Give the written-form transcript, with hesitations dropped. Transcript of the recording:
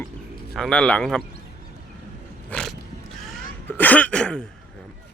ทางด้านหลังครับ